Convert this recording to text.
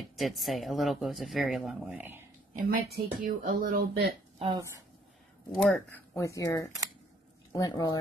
It did say a little goes a very long way. It might take you a little bit of work with your lint roller.